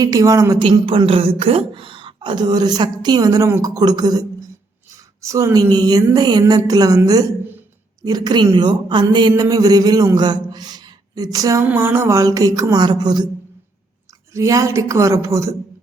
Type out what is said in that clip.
க்ரியேட்டிவாக நம்ம திங்க் பண்ணுறதுக்கு அது ஒரு சக்தி வந்து நமக்கு கொடுக்குது. ஸோ நீங்கள் எந்த எண்ணத்தில் வந்து இருக்கிறீங்களோ அந்த எண்ணமே விரைவில் உங்கள் நிச்சயமான வாழ்க்கைக்கு மாறப்போகுது, ரியாலிட்டிக்கு வரப்போகுது.